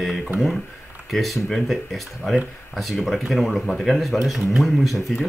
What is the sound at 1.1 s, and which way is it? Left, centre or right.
Speech, centre.